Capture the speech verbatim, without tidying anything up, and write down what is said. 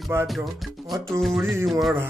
Ìbàdàn wọ́n torí wọn rà.